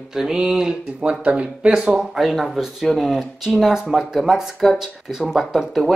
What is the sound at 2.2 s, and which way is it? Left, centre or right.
Speech, centre.